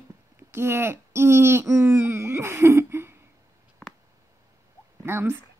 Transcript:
Get eaten. Nums.